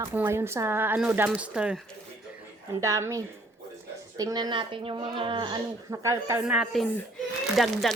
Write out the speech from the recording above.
Ako ngayon sa ano, dumpster. Ang dami. Tingnan natin yung mga ano, nakalkal natin. Dagdag.